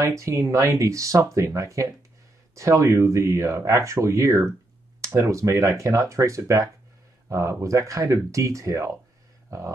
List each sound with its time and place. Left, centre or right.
0.0 s speech: right